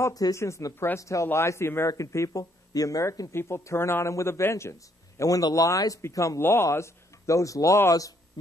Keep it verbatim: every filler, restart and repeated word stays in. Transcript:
Politicians and the press tell lies to the American people, the American people turn on them with a vengeance. And when the lies become laws, those laws